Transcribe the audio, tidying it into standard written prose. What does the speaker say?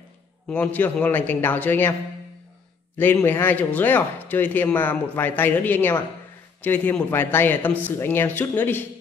Ngon chưa? Ngon lành cành đào chưa anh em? Lên 12 triệu rưỡi rồi. Chơi thêm một vài tay nữa đi anh em ạ. Chơi thêm một vài tay tâm sự anh em chút nữa đi.